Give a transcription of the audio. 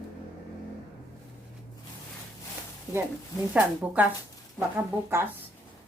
Yan, minsan bukas, baka bukas.